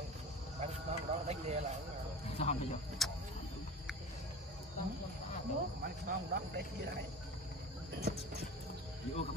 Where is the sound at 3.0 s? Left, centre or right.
Centre.